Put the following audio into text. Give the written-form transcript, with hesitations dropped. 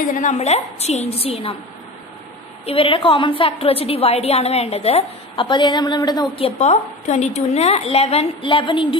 ഇതിനെ നമ്മൾ ചേഞ്ച് ചെയ്യണം. ഇവരുടെ കോമൺ ഫാക്ടർ വെച്ച് ഡിവൈഡ് ചെയ്യാണ് വേണ്ടത്. അപ്പോൾ അതേ നമ്മളിവിടെ നോക്കിയപ്പോൾ 22-ന് 11 11 into.